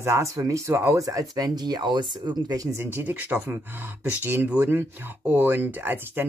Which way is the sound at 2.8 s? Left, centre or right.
Right.